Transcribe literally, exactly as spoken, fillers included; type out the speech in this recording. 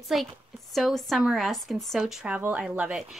It's like so summer-esque and so travel. I love it.